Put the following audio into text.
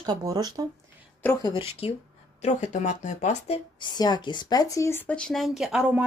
Борошно, трохи вершків, трохи томатної пасти, всякі спеції смачненькі, ароматні.